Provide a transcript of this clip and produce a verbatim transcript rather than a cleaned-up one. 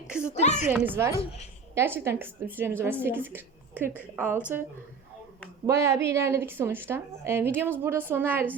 Kısıtlı bir süremiz var. Gerçekten kısıtlı bir süremiz var. sekiz kırk altı. Bayağı bir ilerledik sonuçta. Ee, videomuz burada sona erdi.